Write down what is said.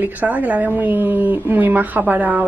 Lixada, que la veo muy, muy maja para